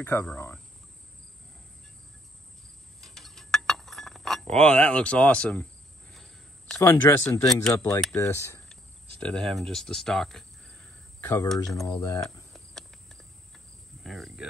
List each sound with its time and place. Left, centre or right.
0.0 s speech: centre
3.0 s cutlery: centre
6.1 s speech: centre
12.0 s speech: centre
12.5 s cricket: centre